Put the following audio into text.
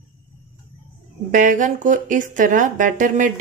बैगन को इस तरह बैटर में